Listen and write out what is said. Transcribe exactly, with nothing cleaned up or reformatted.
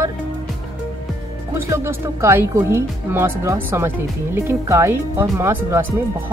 और कुछ लोग दोस्तों काई को ही मॉस ग्रास समझ लेते हैं, लेकिन काई और मॉस ग्रास में बहुत।